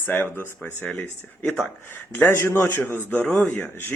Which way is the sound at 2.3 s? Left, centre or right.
Left.